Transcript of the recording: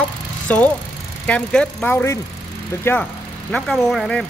Số cam kết bao rin, được chưa? Nắp cabo này anh em.